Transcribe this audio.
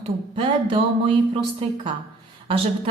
P do mojej prostej K. A żeby ta